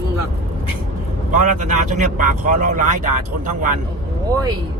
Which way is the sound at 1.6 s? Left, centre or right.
Right.